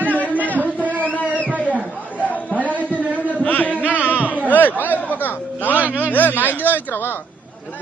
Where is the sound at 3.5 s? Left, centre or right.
Left.